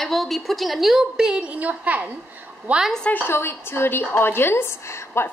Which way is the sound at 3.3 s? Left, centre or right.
Left.